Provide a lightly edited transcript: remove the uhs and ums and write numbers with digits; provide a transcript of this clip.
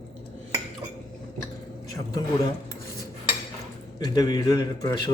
ശബ്ദം കൂടാ. എന്റെ വീഡിയോ പ്രേക്ഷകർ.